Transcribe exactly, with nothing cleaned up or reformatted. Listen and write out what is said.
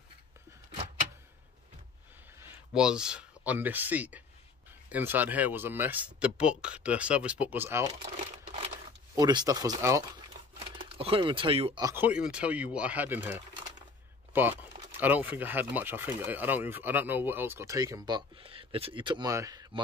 Was on this seat. Inside here was a mess. The book, the service book was out. All this stuff was out. I couldn't even tell you. I couldn't even tell you what I had in here. But I don't think I had much. I think I don't. Even, I don't know what else got taken. But it, he took my my.